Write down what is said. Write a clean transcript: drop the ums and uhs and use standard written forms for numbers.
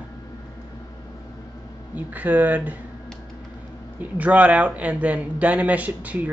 You could draw it out and then Dynamesh it to your